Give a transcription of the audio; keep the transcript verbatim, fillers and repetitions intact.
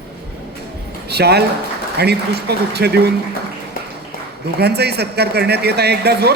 शाल आणि पुष्पगुच्छ देऊन दोघांचाही सत्कार करण्यात येत आहे. एकदा जोर.